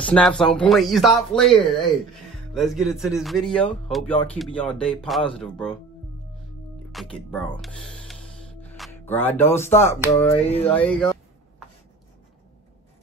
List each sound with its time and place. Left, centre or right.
0.0 s speech: centre
6.9 s music: centre
9.2 s speech: centre